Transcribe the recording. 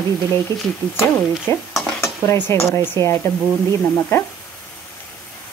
ഇതിലേക്ക് ചുറ്റിച്ച് ഒഴിച്ച് കുറേശ്ശെ കുറേശ്ശെയായിട്ട് ബൂന്തി നമുക്ക്.